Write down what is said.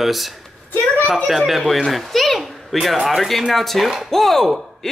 Pop that bad boy in there. We got an otter game now too. Whoa!